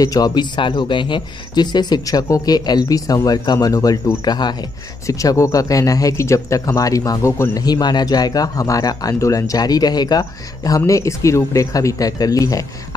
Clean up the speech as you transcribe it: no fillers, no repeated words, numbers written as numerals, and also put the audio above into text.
24 साल हो गए हैं, जिससे शिक्षकों के एलबी संवर्ग का मनोबल टूट रहा है। शिक्षकों का कहना है कि जब तक हमारी मांगों को नहीं माना जाएगा, हमारा आंदोलन जारी रहेगा। हमने इसकी रूपरेखा भी तय कर ली है।